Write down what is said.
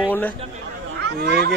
है। ये।